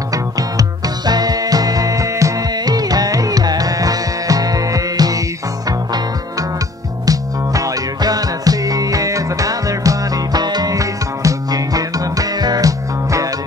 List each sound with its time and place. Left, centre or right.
0.1 s music: right
2.5 s music: right
7.1 s music: right